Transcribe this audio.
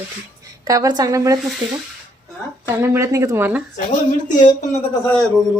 का बरं चांगलं मिळत नसते का? हा? चांगलं मिळत नाही का तुम्हाला? चांगलं मिळते, पण आता कसं आहे, रोज.